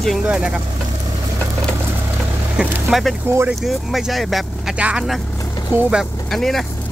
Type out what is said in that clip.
จริงด้วยนะครับ ไม่เป็นครูนี่คือไม่ใช่แบบอาจารย์นะครูแบบอันนี้นะ